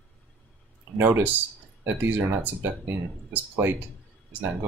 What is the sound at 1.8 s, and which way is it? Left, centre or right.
Speech, right.